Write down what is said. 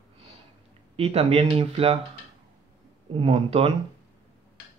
Y también infla un montón.